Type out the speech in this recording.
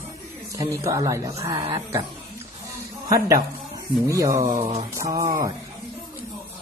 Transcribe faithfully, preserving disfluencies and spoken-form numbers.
แค่นี้ก็อร่อยแล้วครับกับ ฮอทดอกหมูยอทอด